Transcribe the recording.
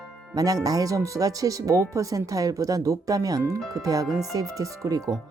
만약 나의 점수가 75 percentile보다 높다면 그 대학은 safety school이고.